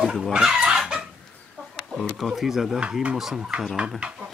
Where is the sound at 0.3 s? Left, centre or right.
Centre.